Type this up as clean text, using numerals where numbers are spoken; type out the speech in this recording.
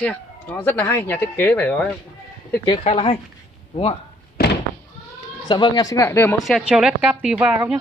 Xe nó rất là hay, nhà thiết kế phải nói thiết kế khá là hay, đúng không ạ? Dạ vâng, em xin lại, đây là mẫu xe Chevrolet Captiva không nhé.